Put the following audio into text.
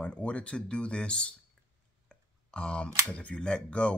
In order to do this, because if you let go,